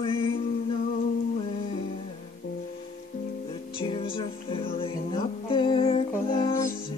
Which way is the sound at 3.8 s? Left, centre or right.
Centre.